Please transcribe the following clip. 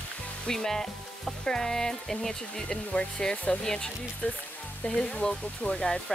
We met a friend and he works here, so he introduced us to his local tour guide.